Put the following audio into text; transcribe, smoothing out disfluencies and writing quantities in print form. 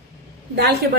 दाल के।